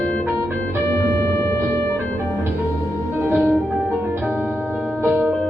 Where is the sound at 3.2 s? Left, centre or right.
Right.